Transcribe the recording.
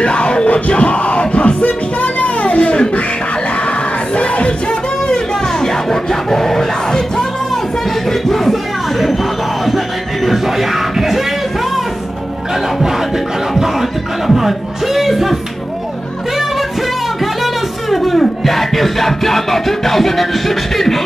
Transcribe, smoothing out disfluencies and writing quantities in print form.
La unguJehova. Simhlalele. Simhlalele. Siyakujabula. Siyakujabula. Sithokoze ngensindiso yakhe. Sithokoze ngensindiso yakhe. Jesus. Qala phansi, qala phansi, qala phansi. Jesus. Kuyakuthiwa ngalolo suku. 30 September 2016.